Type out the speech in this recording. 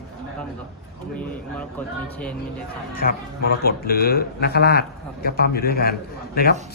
ปั้มกับมีมรกตมีเชนมีเดช ครับมรกตหรือนักราชก็ปั้มอยู่ด้วยกันนะครับ